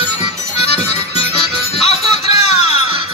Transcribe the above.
Ao contrário!